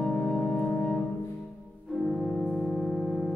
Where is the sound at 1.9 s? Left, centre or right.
Centre.